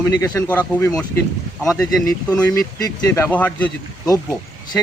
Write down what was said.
Communication করা খুবই মুশকিল। আমাদের যে নিত্য নৈমিত্তিক যে ব্যবহার্য যে দ্রব্য।